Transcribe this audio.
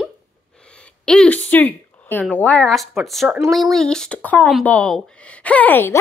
EC. And last but certainly least, Combo. Hey,